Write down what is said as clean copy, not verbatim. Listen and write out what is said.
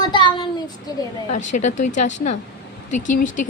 আমার মিষ্টি দেবে। আর সেটা তুই চাস না? তুই কি মিষ্টি?